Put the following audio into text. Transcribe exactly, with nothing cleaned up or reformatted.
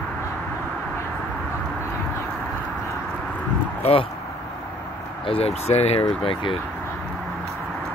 Oh, as I'm standing here with my kid.